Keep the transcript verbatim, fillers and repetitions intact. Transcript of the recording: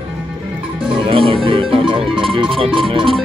Oh, that looked good. I thought that was gonna do something there.